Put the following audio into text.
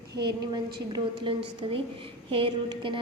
హెయిర్ని మంచి గ్రోత్లో ఉంచుతుంది. Hair root canal.